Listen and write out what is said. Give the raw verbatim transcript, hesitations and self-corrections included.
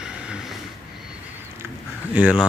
இதெல்லாம்.